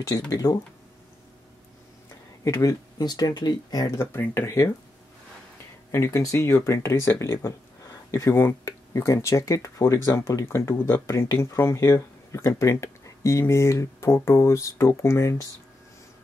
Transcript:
Which is below. It will instantly add the printer here, and you can see your printer is available. If you want, you can check it. For example, you can do the printing from here. You can print email, photos, documents.